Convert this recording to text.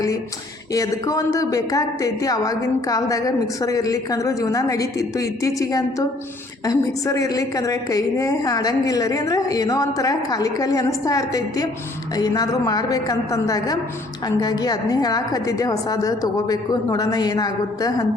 ಎದಕ್ಕೋ ಒಂದು ಬೇಕಾಗ್ತೈತಿ. ಅವಾಗಿನ ಕಾಲದಾಗ ಮಿಕ್ಸರ್ ಇರ್ಲಿಕ್ಕಂದ್ರೂ ಜೀವನ ನಡೀತಿತ್ತು. ಇತ್ತೀಚೆಗಂತೂ ಮಿಕ್ಸರ್ ಇರ್ಲಿಕ್ಕಂದ್ರೆ ಕೈನೇ ಆಡಂಗಿಲ್ಲ ರೀ. ಅಂದ್ರೆ ಏನೋ ಒಂಥರ ಖಾಲಿ ಖಾಲಿ ಅನ್ನಿಸ್ತಾ ಇರ್ತೈತಿ ಏನಾದರೂ ಮಾಡ್ಬೇಕಂತಂದಾಗ. ಹಂಗಾಗಿ ಅದನ್ನೇ ಹೇಳಾಕತ್ತಿದ್ದೆ, ಹೊಸದು ತೊಗೋಬೇಕು, ನೋಡೋಣ ಏನಾಗುತ್ತೆ ಅಂತ.